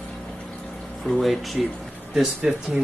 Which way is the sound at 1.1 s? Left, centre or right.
Centre.